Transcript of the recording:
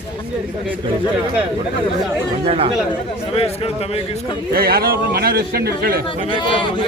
ಯಾರೋ ಒಬ್ರು ಮನೆಯವ್ರು ಇಸ್ಕೊಂಡು ಇಟ್ಕೊಳ್ಳಿ.